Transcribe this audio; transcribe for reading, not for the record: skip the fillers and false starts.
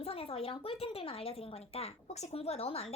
선에서 이런 꿀템들만 알려드린 거니까 혹시 공부가 너무 안